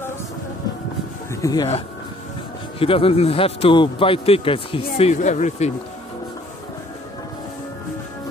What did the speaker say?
Yeah. He doesn't have to buy tickets, he sees everything.